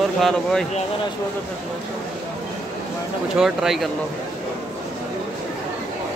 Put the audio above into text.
और खा लो भाई, ज़्यादा रश हुआ तो फिर क्लोज। कुछ और ट्राई कर लो।